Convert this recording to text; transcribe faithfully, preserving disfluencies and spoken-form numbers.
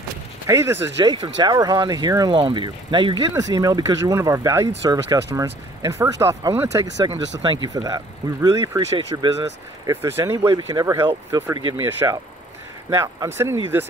Hey, this is Jake from Tower Honda here in Longview. Now you're getting this email because you're one of our valued service customers. And first off, I want to take a second just to thank you for that. We really appreciate your business. If there's any way we can ever help, feel free to give me a shout. Now, I'm sending you this